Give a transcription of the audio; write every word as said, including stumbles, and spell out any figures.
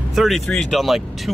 thirty-three's done like two.